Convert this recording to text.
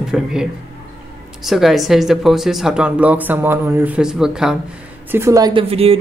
From here. So guys, here's the process how to unblock someone on your Facebook account. So if you like the video,